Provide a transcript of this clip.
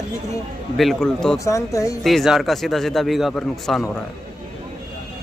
बिल्कुल, तो नुकसान तो है ही। 30,000 का सीधा सीधा बीघा पर नुकसान हो रहा है।